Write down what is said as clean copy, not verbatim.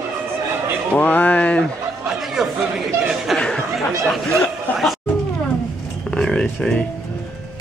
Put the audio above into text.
1. I think you're filming again. All right, ready? 3.